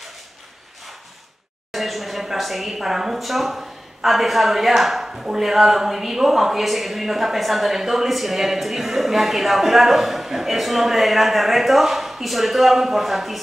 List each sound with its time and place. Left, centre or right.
1.7 s a woman's voice: centre